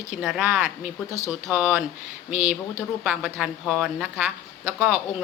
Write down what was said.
ชินราช มีพุทธโสธร มีพระพุทธรูปปางประธานพรนะคะ แล้วก็องค์